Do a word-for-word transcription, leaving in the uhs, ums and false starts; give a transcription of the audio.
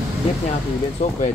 Tiếp theo thì bên shop về.